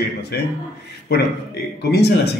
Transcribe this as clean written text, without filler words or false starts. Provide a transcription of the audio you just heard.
¿Eh? Bueno, comienzan las